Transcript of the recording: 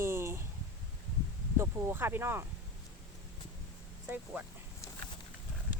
ตัวผู้ค่ะพี่น้อง ใส่ขวด